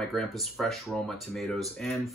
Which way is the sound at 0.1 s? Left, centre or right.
Centre.